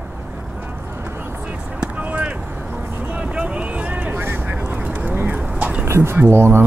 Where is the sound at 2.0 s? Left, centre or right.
Right.